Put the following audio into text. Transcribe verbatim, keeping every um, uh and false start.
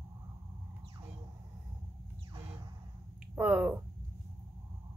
Whoa.